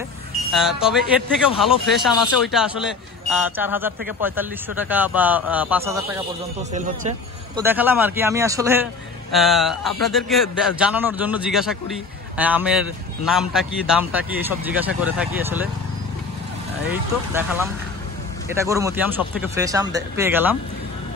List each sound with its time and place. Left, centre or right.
0.5 s a man's voice: centre
6.7 s speech: centre
7.6 s a man's voice: centre
16.9 s a man's voice: centre